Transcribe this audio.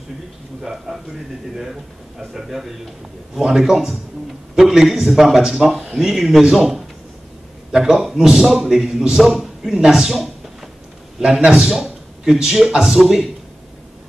Celui qui vous a appelé des ténèbres à sa merveilleuse lumière. Vous vous rendez compte? Donc l'église, ce n'est pas un bâtiment, ni une maison. D'accord? Nous sommes l'église, nous sommes une nation. La nation que Dieu a sauvée.